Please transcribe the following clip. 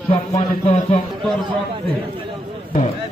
সম্মানিত চত্বর প্রান্তে।